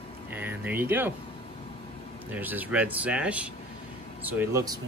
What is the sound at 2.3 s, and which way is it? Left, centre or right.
A man's voice, centre.